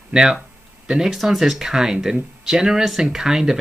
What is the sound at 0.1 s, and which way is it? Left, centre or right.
Speech, centre.